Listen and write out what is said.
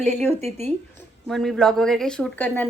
होती ती, म्हणून मी ब्लॉग वगैरे काही शूट करणार.